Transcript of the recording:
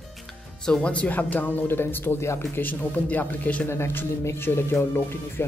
So once you have downloaded and installed the application, open the application and actually make sure that you're logged in. If you're